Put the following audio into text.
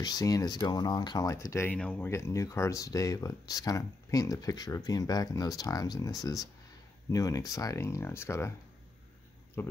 You're seeing is going on, kind of like today, you know, we're getting new cards today, but just kind of painting the picture of being back in those times, and this is new and exciting. You know, just got a little bit.